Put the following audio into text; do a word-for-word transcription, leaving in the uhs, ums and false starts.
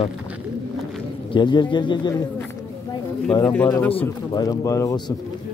Gel gel gel gel gel. Bayram mübarek olsun. Bayram mübarek olsun.